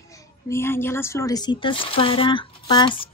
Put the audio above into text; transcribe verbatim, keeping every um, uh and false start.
Vean ya las florecitas para Pascua.